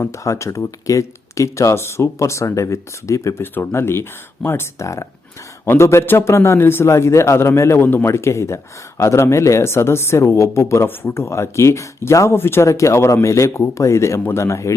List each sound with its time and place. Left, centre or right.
0.0 s speech: left
3.4 s a man's voice: left